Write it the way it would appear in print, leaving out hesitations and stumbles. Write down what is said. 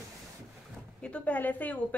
ये तो पहले से ही ओपन।